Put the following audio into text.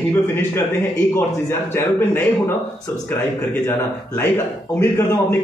यहीं पे फिनिश करते हैं। एक और चीज यार, चैनल पे नए हो ना, सब्सक्राइब करके जाना, लाइक उम्मीद करता हूं आपने।